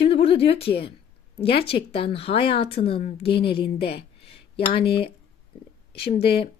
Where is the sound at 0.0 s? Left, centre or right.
Left.